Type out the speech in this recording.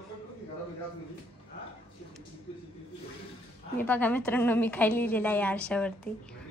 मी बघा मित्रांनो, मी काय लिहिलेलं आहे आरशावरती.